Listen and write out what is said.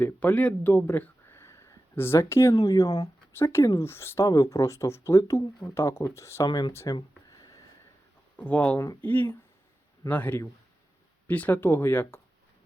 Палет добрих, закинув його, вставив просто в плиту, отак от самим цим валом і нагрів. Після того, як